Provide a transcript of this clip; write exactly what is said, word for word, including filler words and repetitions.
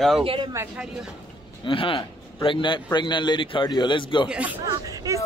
Yo. Getting my cardio. Uh-huh. Pregnant, pregnant lady cardio. Let's go. It's